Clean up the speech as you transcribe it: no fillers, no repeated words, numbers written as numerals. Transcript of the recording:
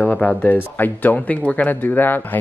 About this. I don't think we're gonna do that. I